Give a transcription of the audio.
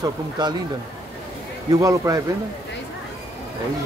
Só como tá linda. E o valor para revenda? R$ 10.